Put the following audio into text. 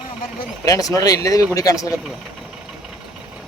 Friends ನೋಡ್ರಿ, ಇಲ್ಲಿದೆ ಗುಡಿ ಕಾಣಿಸ್ಲಕತ್ತದ.